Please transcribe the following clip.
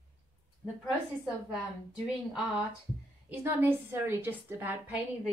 The process of doing art is not necessarily just about painting.